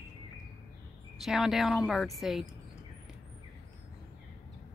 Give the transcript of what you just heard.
Chowing down on birdseed.